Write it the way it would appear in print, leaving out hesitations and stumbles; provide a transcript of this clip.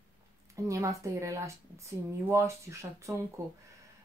Nie ma w tej relacji miłości, szacunku.